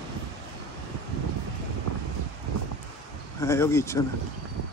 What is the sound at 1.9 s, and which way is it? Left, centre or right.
Wind, right.